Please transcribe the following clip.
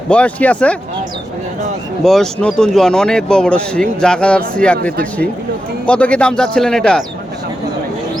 বয়স কি আছে? বয়স নতুন জোয়ান, অনেক বড় বড় শিং, জাকার্সি আকৃতির শিং। কত কি দাম চাচ্ছিলেন এটা?